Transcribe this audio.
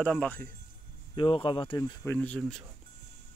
Adam bakıyor. Yok kabak değilmiş, boynuzluymuş.